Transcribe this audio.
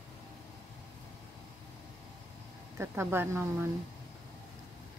Tataba naman.